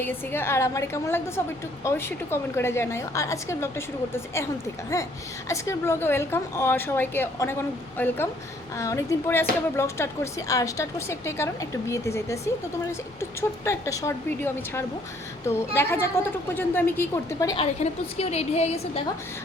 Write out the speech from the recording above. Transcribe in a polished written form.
গেছি। আর আমার কেমন লাগতো সব একটু অবশ্যই একটু কমেন্ট করে জানাইও। আর আজকের ব্লগটা শুরু করতেছি এখন থেকে। হ্যাঁ, আজকের ব্লগে welcome, সবাইকে অনেক অনেক welcome. অনেকদিন পরে আজকে আবার ব্লগ স্টার্ট করছি। আর স্টার্ট করছি একটাই কারণ, একটু বিয়েতে যাইতেছি। তো তোমার কাছে একটু ছোট্ট একটা শর্ট ভিডিও আমি ছাড়বো, তো দেখা যাক কতটুকু পর্যন্ত আমি কি করতে পারি। আর এখানে পুচকিও রেডি হয়ে গেছে দেখো।